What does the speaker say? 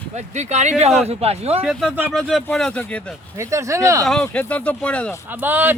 બધી કારી બેહો છું પાછી હો. ખેતર તો આપણે જોડે પડ્યો છે ખેતર. ખેતર છે ને? ખેતર, હો, ખેતર તો પડ્યો છે. આ.